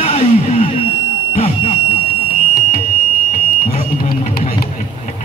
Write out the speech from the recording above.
A yi. Ta. Mara uban nan kai.